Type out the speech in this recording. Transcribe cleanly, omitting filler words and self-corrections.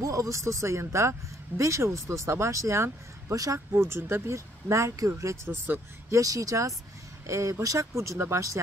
Bu Ağustos ayında 5 Ağustos'ta başlayan Başak Burcu'nda bir Merkür Retrosu yaşayacağız. Başak Burcu'nda başlayan